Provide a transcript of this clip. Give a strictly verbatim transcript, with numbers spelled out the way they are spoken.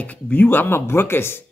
B U ama bloggers.